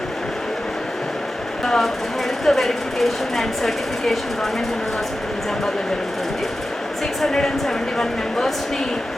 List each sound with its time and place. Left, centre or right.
1.6 s speech: centre
7.2 s speech: centre